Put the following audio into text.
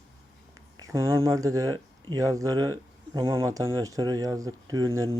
Normalde de yazları Roman vatandaşları yazlık düğünlerini.